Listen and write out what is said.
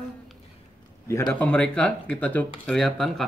Di hadapan mereka kita coba kelihatan.